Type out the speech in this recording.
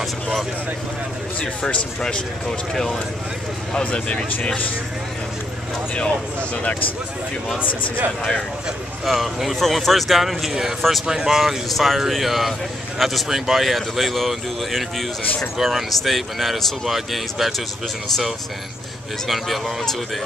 To the ball. What was your first impression of Coach Kill, and how has that maybe changed in, the next few months since he's been hired? When we first got him, first spring ball, he was fiery. After spring ball, he had to lay low and do little interviews and go around the state. But now this football game, he's back to his original self, and it's going to be a long 2 days.